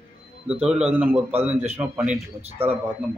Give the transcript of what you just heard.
இந்த தொழிலை வந்து நம்ம ஒரு 15 வருஷமாக பண்ணிகிட்ருக்கோம். சித்தாலப்பாக்கத்தில்.